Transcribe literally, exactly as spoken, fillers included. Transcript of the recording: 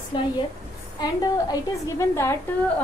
Here, and uh, it is given that uh,